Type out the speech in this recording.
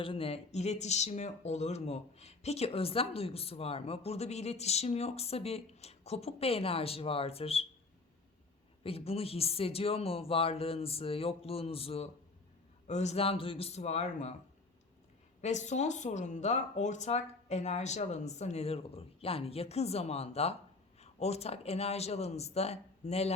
Ne? İletişimi olur mu? Peki özlem duygusu var mı? Burada bir iletişim yoksa bir kopuk bir enerji vardır. Peki bunu hissediyor mu varlığınızı, yokluğunuzu? Özlem duygusu var mı? Ve son sorumda ortak enerji alanınızda neler olur? Yani yakın zamanda ortak enerji alanınızda neler